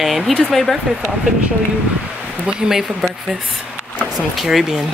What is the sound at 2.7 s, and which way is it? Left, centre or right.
Speech, centre.